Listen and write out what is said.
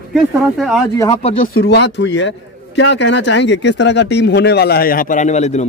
किस तरह से आज यहाँ पर जो शुरुआत हुई है, क्या कहना चाहेंगे, किस तरह का टीम होने वाला है यहाँ पर आने वाले दिनों में?